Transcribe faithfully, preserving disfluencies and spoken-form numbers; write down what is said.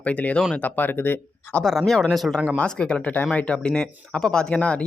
அப்போ இதில் ஏதோ ஒன்று தப்பாக இருக்குது. அப்போ ரம்யா உடனே சொல்கிறாங்க, மாஸ்க்கு கலட்ட டைம் ஆயிட்டு அப்படின்னு. அப்போ பார்த்தீங்கன்னா.